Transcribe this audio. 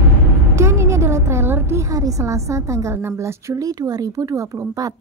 Dan ini adalah trailer di hari Selasa tanggal 16 Juli 2024.